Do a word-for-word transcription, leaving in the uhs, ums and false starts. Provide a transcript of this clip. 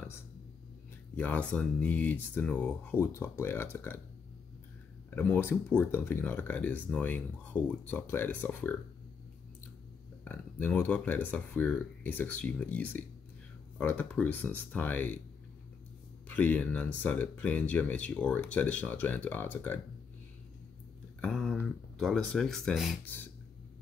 He also needs to know how to apply AutoCAD. The most important thing in AutoCAD is knowing how to apply the software. And knowing how to apply the software is extremely easy. A lot of persons tie plane and solid, plane geometry or traditional drawing to AutoCAD. Um, to a lesser extent,